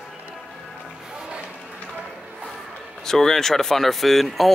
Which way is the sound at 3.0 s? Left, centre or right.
Centre.